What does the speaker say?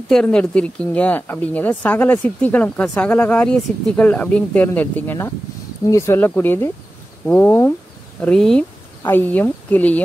தேர்ந்தெடுத்திருக்கீங்க அப்படிங்கிறத சகல சித்திகளும் சகலகாரிய சித்திகள் அப்படின்னு தேர்ந்தெடுத்தீங்கன்னா இங்கே சொல்லக்கூடியது ஓம் ரீம் ஐயும் கிளியும்.